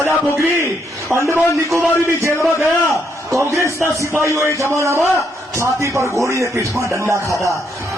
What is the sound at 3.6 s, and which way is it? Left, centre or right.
A man's voice, right.